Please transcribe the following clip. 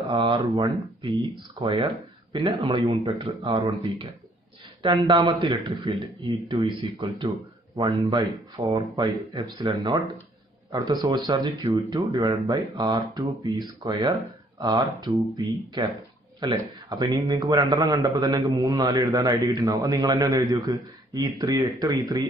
R1 P square, പിന്നെ നമ്മുടെ unit vector R1 P cap. രണ്ടാമത്തെ electric field E2 is equal to 1 by 4 pi epsilon naught, അടുത്ത source charge Q2 divide by R2 P square R2 P cap, അല്ലേ? അപ്പൊ ഇനി നിങ്ങൾക്ക് രണ്ടെണ്ണം കണ്ടപ്പോൾ തന്നെ നിങ്ങൾക്ക് മൂന്ന് നാല് എഴുതാൻ ഐഡിയ കിട്ടുന്നുണ്ടാവും. അത് നിങ്ങൾ തന്നെ ഒന്ന് എഴുതി നോക്ക്. E3 vector E3.